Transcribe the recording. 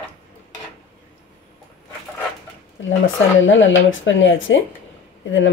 எல்லா மசாலெல்லாம் நல்லா மிக்ஸ் பண்ணியாச்சு. இதை நம்ம